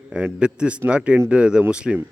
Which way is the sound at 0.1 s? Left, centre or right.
Centre.